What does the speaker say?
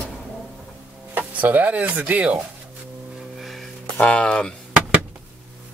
So that is the deal.